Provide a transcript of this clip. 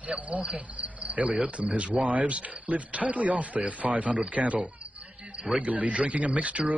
Elliot and his wives live totally off their 500 cattle, regularly drinking a mixture